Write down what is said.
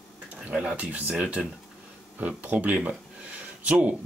Relativ selten Probleme. So,